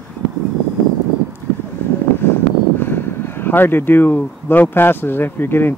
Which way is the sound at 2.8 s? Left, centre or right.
Left.